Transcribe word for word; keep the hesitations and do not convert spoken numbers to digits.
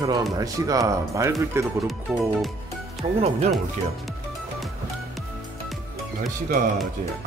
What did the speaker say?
처럼 날씨가 맑을 때도 그렇고 창문 한번 열어볼게요. 날씨가 이제.